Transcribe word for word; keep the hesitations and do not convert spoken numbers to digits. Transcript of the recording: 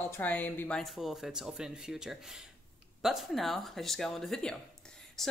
I'll try and be mindful of it often in the future. But for now, let's just get on with the video.